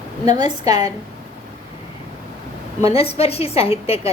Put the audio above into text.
नमस्कार. मनस्पर्शी साहित्य.